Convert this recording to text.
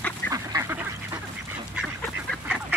(no speech)